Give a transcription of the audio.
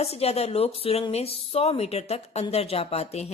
से ज्यादा लोग सुरंग में 100 मीटर तक अंदर जा पाते हैं।